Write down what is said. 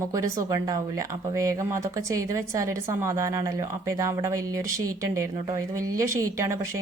നമുക്കൊരു സുഖം ഉണ്ടാവില്ല. അപ്പോൾ വേഗം അതൊക്കെ ചെയ്ത് വെച്ചാലൊരു സമാധാനമാണല്ലോ. അപ്പോൾ ഇതാ അവിടെ വലിയൊരു ഷീറ്റ് ഉണ്ടായിരുന്നു കേട്ടോ. ഇത് വലിയ ഷീറ്റാണ്, പക്ഷേ.